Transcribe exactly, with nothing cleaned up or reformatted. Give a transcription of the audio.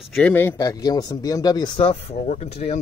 It's Jamie back again with some B M W stuff. We're working today on